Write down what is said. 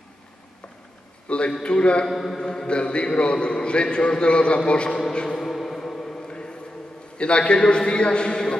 Lectura del libro de los Hechos de los Apóstoles. En aquellos días la